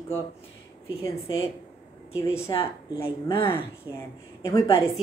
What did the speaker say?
Fíjense qué bella la imagen. Es muy parecido.